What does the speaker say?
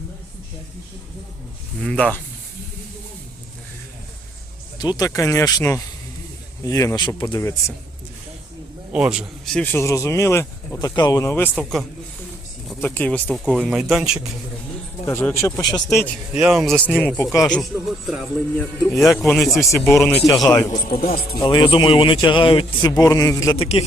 Да. Тут, звісно, є на що подивитися. Отже, всі все зрозуміли. Отака вона виставка. Отакий виставковий майданчик. Кажу, якщо пощастить, я вам засніму, покажу, як вони ці всі борони тягають. Але я думаю, вони тягають ці борони не для таких.